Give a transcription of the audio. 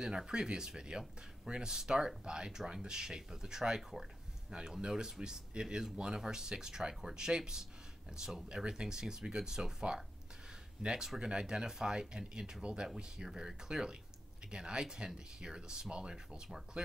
In our previous video, we're going to start by drawing the shape of the trichord. Now you'll notice it is one of our 6 trichord shapes, and so everything seems to be good so far. Next, we're going to identify an interval that we hear very clearly. Again, I tend to hear the smaller intervals more clearly.